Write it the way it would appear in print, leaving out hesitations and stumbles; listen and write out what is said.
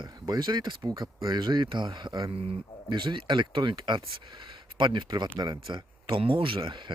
Bo jeżeli ta spółka, jeżeli Electronic Arts wpadnie w prywatne ręce, to może,